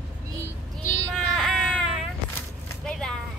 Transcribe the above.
行きます。バイバイ。